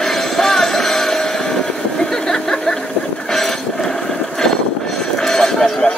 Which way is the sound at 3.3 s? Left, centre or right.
Centre.